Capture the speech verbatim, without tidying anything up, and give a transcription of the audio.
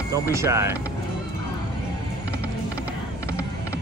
Don't be shy.